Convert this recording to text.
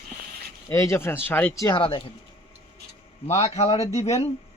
এই যে ফ্রেন্ডস, শাড়ির চেহারা দেখেন, মা খালারে দিবেন।